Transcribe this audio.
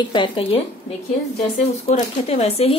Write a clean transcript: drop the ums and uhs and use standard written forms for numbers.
एक पैर का ये देखिए जैसे उसको रखे थे वैसे ही।